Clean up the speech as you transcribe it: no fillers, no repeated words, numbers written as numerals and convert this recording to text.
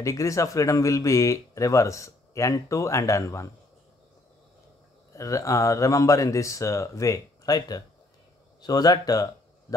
Degrees of freedom will be reverse, N2 and N1. Remember in this way, right? So that the